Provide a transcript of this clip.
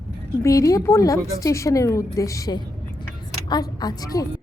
বেরিয়ে পড়লাম স্টেশনের উদ্দেশ্যে। আর আজকে।